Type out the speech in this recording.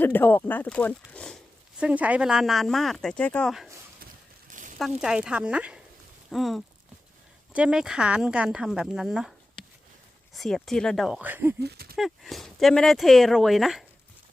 ดอกนะทุกคน ซึ่งใช้เวลานานมาก แต่เจ๊ก็ ตั้งใจทำนะ เจ๊ไม่ค้านการทำแบบนั้นเนาะ เสียบทีละดอก เจ๊ไม่ได้เทโรยนะ